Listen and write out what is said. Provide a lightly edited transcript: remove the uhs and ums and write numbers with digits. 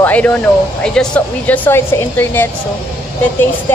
I don't know. We just saw it sa internet, so the taste.